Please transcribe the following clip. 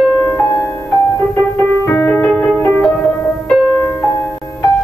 (no speech)